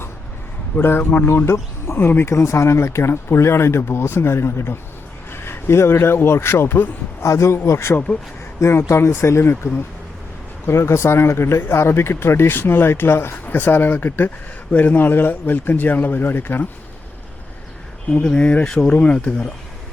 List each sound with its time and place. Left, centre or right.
0.8 s speech: left
1.5 s speech: left
2.3 s a man's voice: left
7.2 s speech: left
7.9 s speech: left
8.6 s speech: left
18.1 s speech: centre
18.7 s speech: centre
18.9 s speech: left